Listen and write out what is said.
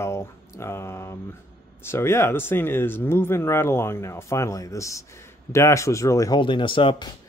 So yeah, this thing is moving right along now. Finally, this dash was really holding us up.